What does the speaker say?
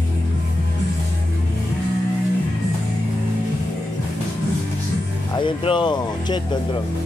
Ahí entró, Cheto entró.